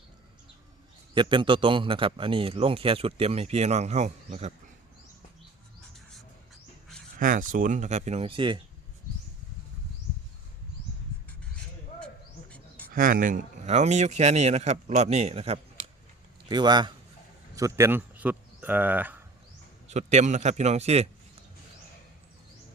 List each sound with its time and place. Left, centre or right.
1.1 s a man's voice: right
7.2 s a man's voice: right
11.9 s bird: centre
12.9 s a man's voice: right; by 19.2 s centre
19.9 s a man's voice: right